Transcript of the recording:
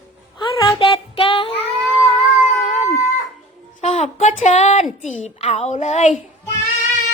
เพราะเราเด็ดเกิน ชอบก็เชิญจีบเอาเลย